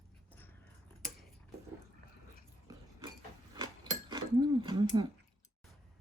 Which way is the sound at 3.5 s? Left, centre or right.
Centre.